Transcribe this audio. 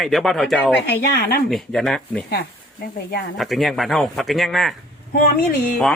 เดี๋ยวบ่าวเฒ่าจะเอา ไปให้ย่านำ นี่ยานะนี่ ค่ะแบ่งไปย่านะ ผักกระแยงบ้านเฮาผักกระแยงหน้า หอมอีหลี หอม